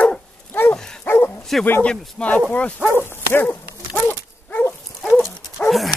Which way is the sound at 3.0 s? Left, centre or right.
Left.